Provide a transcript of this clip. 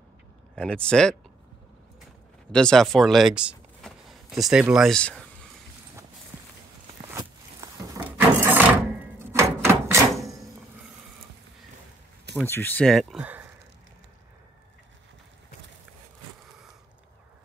And it's set. It does have four legs to stabilize. Once you're set.